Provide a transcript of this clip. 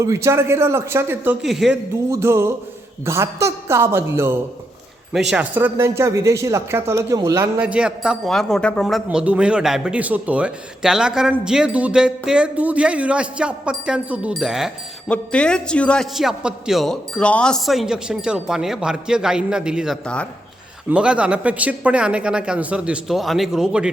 विचार केला लक्षात येतं की हे दूध घातक का बनलं? म्हणजे शास्त्रज्ञांच्या विदेशी लक्षात आलं की मुलांना जे आत्ता फार मोठ्या प्रमाणात मधुमेह, डायबिटीस होतोय, त्याला कारण जे दूध आहे ते दूध या युरासच्या अपत्यांचं दूध आहे. मग तेच युरासची अपत्य क्रॉस इंजेक्शनच्या रूपाने भारतीय गायींना दिली जातात. मग आज अनपेक्षितपणे अनेकांना कॅन्सर दिसतो, अनेक रोग.